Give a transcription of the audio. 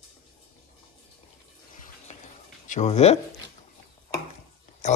Deixa eu ver. Ela